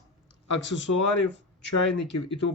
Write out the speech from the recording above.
Аксесуарів, чайників і тому.